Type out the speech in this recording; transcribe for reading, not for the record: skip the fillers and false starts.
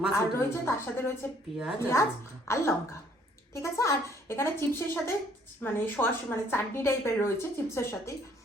আর রয়েছে তার সাথে রয়েছে পেঁয়াজ আর লঙ্কা, ঠিক আছে। আর এখানে চিপসের সাথে মানে সস, মানে চাটনি টাইপের রয়েছে চিপসের সাথে।